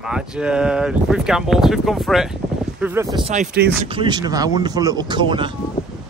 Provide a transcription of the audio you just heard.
Imagine. We've gambled, we've gone for it. We've left the safety and seclusion of our wonderful little corner.